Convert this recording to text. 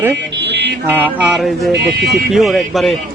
আর এই যে দেখতেছি পিওর একবারে।